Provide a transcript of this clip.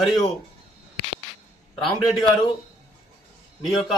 మరియు రామరెడ్డి గారు, నీ యొక్క